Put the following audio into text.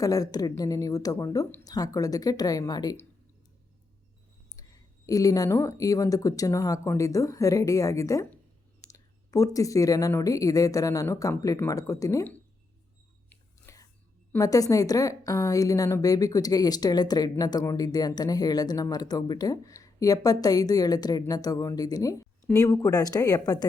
Colour ಥ್ರೆಡ್ನೇ ನೀವು ತೊಗೊಂಡು ಹಾಕ್ಕೊಳ್ಳೋದಕ್ಕೆ try ಮಾಡಿ. ಇಲ್ಲಿ ನಾನು ಈ ಒಂದು ಕುಚ್ಚನ್ನು ಹಾಕ್ಕೊಂಡಿದ್ದು ರೆಡಿ ಆಗಿದೆ. ಪೂರ್ತಿ ಸೀರೆನ ನೋಡಿ ಇದೇ ಥರ ನಾನು ಕಂಪ್ಲೀಟ್ ಮಾಡ್ಕೋತೀನಿ. ಮತ್ತು ಸ್ನೇಹಿತರೆ, ಇಲ್ಲಿ ನಾನು ಬೇಬಿ ಕುಚ್ಚಿಗೆ ಎಷ್ಟು ಎಳೆ ಥ್ರೆಡ್ನ ತೊಗೊಂಡಿದ್ದೆ ಅಂತಲೇ ಹೇಳೋದನ್ನು ಮರ್ತೋಗ್ಬಿಟ್ಟೆ. 75 ಎಳೆ ಥ್ರೆಡ್ನ ತೊಗೊಂಡಿದ್ದೀನಿ. ನೀವು ಕೂಡ ಅಷ್ಟೇ 75.